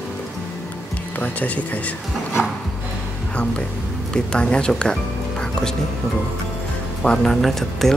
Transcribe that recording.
Itu aja sih guys. Sampai pitanya juga bagus nih, warnanya detail.